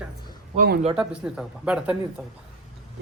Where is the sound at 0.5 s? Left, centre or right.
Right.